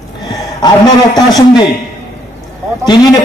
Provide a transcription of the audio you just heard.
Ar norok ta sungdi. Tini ni.